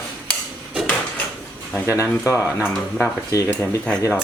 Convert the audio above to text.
หลังจากนั้นก็นำรากผักชีกระเทียมพริกไทยที่เรา